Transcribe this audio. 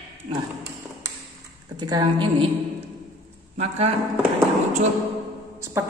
Nah, ketika yang ini maka hanya muncul seperti.